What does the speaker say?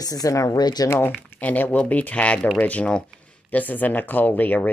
This is an original, and it will be tagged original. This is a Niccolee